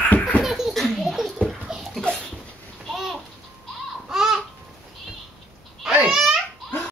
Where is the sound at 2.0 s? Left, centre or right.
Centre.